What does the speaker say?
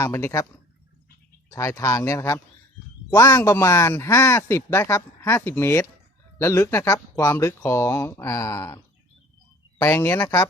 างไปนี้ครับ ชายทางเนี่ยนะครับ กว้างประมาณ 50 ได้ครับ 50 เมตร และลึกนะครับ ความลึกของ แปลงนี้นะครับ